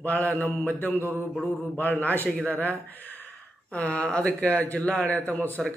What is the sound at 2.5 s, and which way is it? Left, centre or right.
A man's voice, left.